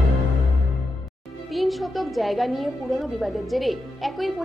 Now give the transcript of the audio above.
3 শতক জায়গা নিয়ে পুরনো বিবাদের জেরে একই।